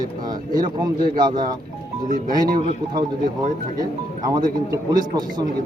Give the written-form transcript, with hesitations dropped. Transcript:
এরকম যে গাঁজা যদি বেআইনিভাবে কোথাও যদি হয়ে থাকে, আমাদের কিন্তু পুলিশ প্রশাসন কিন্তু।